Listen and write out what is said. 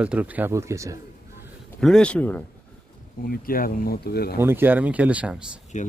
Turibdi kapotgacha. Puli nechi buni? 12,5 o'tib beramiz. 12,5 ming kelishamiz.